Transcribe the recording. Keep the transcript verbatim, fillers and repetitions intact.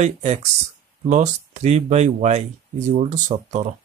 X plus three by Y is equal to ସତର।